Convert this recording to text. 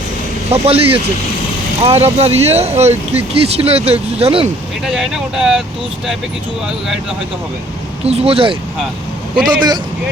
সব পালিয়ে গেছে। আর আপনার ইয়ে ওই কি কি ছিল এতে কিছু জানেন? এটা যায় না, ওটা তুষ টাইপের কিছু গাড়িটা হয়তো হবে। তুষ বোঝায়। হ্যাঁ। কোথা থেকে?